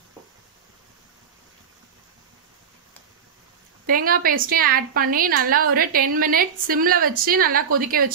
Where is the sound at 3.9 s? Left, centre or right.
Right.